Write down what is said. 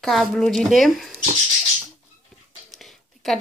Cablurile pe care